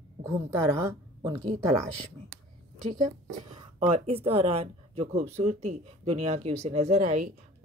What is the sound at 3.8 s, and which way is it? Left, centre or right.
Speech, right.